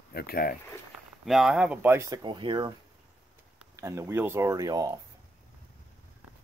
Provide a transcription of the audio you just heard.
Okay. Now I have a bicycle here and the wheel's already off.